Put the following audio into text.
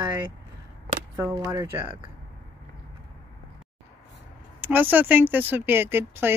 The water jug. I also think this would be a good place.